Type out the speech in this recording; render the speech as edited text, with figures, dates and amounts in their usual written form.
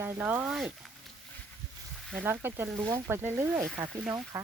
ยายร้อย ยายร้อยก็จะล้วงไปเรื่อยๆค่ะพี่น้องค่ะ